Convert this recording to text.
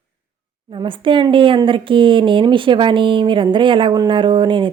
నమస్తే అండి అందరికీ, నేను మీ శివాని. మీరందరూ ఎలా ఉన్నారు? నేను.